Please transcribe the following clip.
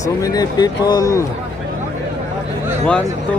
So many people want to